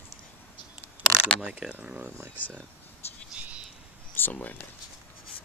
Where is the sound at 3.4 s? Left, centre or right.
Right.